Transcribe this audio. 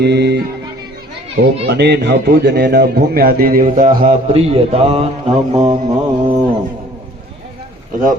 ઓમ અનેન પૂજનેન ભૂમ્યાદિ દેવતાઃ પ્રિયતા નમઃ. તથા.